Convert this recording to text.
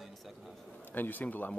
In the second half. And you seemed a lot more.